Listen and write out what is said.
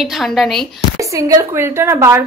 ঠান্ডা নেই। সিঙ্গেল কুইলটা না বার।